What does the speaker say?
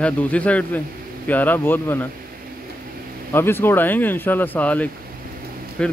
है दूसरी साइड पे प्यारा बहुत बना। अब इसको उड़ाएंगे इंशाल्लाह साल एक, फिर।